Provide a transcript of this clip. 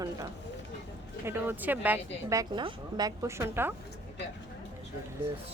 এটা হচ্ছে back, back না, ব্যাক পোর্শনটা। লেস।